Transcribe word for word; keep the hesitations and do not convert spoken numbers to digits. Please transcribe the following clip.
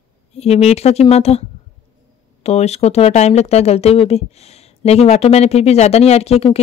ये मीट का कीमा था तो इसको थोड़ा टाइम लगता है गलते हुए भी, लेकिन वाटर मैंने फिर भी ज़्यादा नहीं ऐड किया क्योंकि।